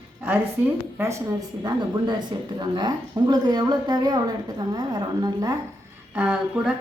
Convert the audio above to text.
அரிசி ரேஷன் அரிசி தான், இந்த குண்டு அரிசி எடுத்துக்கோங்க. உங்களுக்கு எவ்வளோ தேவையோ அவ்வளோ எடுத்துக்கோங்க, வேறு ஒன்றும் இல்லை. கூட.